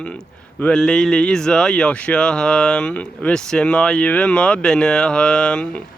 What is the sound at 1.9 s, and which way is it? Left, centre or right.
Speech, left.